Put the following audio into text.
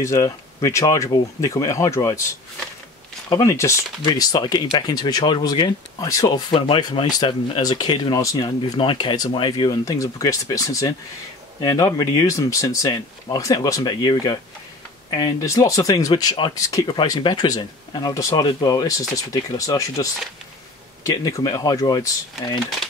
These are rechargeable nickel metal hydrides. I've only just really started getting back into rechargeables again. I sort of went away from them. I used to have them as a kid when I was, you know, with NiCads and what have you, and things have progressed a bit since then. And I haven't really used them since then. I think I got some about a year ago. And there's lots of things which I just keep replacing batteries in. And I've decided, well, this is just ridiculous. I should just get nickel metal hydrides and